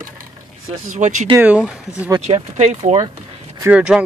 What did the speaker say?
So this is what you do. This is what you have to pay for if you're a drunk.